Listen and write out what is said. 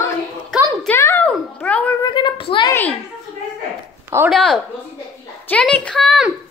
Come down, bro. We're gonna play. Hold up. Jenny, come.